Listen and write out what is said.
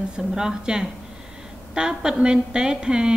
សម្រស់ចា។ តើពិតមែនទេថា